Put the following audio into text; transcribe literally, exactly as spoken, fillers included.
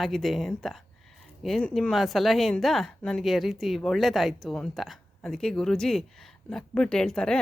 ಆಗಿದೆ ಅಂತ. ಏನು ನಿಮ್ಮ ಸಲಹೆಯಿಂದ ನನಗೆ ರೀತಿ ಒಳ್ಳೆಯದಾಯಿತು ಅಂತ. ಅದಕ್ಕೆ ಗುರೂಜಿ ನಕ್ಬಿಟ್ಟು ಹೇಳ್ತಾರೆ.